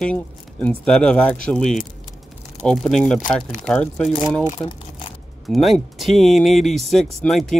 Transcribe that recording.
Instead of actually opening the pack of cards that you want to open. 1986, 19.